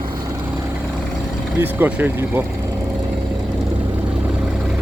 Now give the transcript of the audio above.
Blisko siedzi, bo.